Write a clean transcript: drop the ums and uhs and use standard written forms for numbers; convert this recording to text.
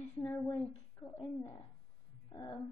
There's no way he got in there.